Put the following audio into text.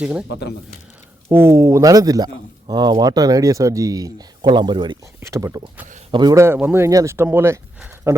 പത്രം. ഓ, നനയത്തില്ല. ആ, what an idea Saji. കൊള്ളാം പരിപാടി, ഇഷ്ടപ്പെട്ടു. അപ്പോൾ ഇവിടെ വന്നു കഴിഞ്ഞാൽ ഇഷ്ടം പോലെ.